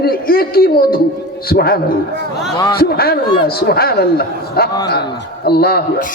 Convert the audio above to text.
একই মধু। সুবহানাল্লাহ, সুবহানাল্লাহ, সুবহানাল্লাহ, আল্লাহ।